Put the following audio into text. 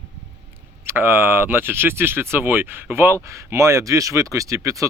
Значить, шестишліцевий вал має дві швидкості.